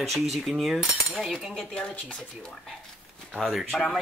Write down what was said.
Cheese you can use? Yeah, you can get the other cheese if you want. Other cheese. But I'm going